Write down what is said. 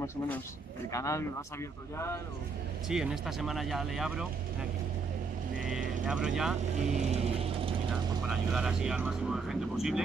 Más o menos el canal lo has abierto ya. Sí, en esta semana ya le abro, ven aquí, le abro ya y nada, pues para ayudar así al máximo de gente posible.